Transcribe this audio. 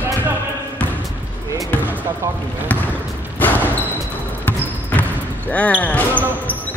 Stop talking, man. Damn.